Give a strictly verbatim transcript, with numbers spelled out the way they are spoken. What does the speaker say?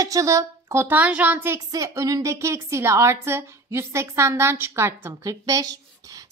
Açılı kotanjant eksi önündeki eksiyle artı yüz seksenden çıkarttım kırk beş.